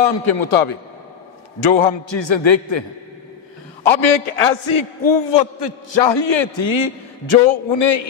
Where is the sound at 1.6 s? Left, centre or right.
Left.